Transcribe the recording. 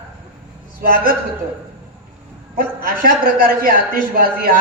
स्वागत होतं. पण अशा प्रकारची आतिषबाजी.